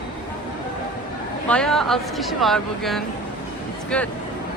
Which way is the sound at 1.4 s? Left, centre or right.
Centre.